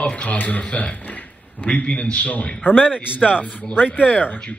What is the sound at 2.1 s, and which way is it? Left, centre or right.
A man's voice, left.